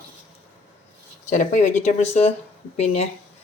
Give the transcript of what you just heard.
ചിലപ്പോൾ ഈ വെജിറ്റബിൾസ് പിന്നെ.